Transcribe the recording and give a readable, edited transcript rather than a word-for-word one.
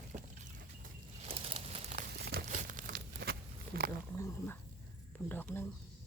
พุ้นดอกหนึ่ง เห็นบ่ พุ้นดอกหนึ่ง